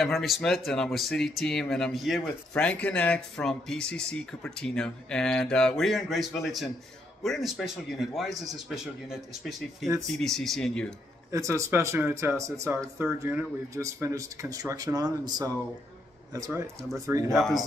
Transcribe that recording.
I'm Hermie Smith, and I'm with City Team, and I'm here with Frank Knaak from PCC Cupertino. And we're here in Grace Village, and we're in a special unit. Why is this a special unit, especially for PBCC and you? It's a special unit to us. It's our third unit. We've just finished construction on it, and so that's right, number three. Wow. It happens.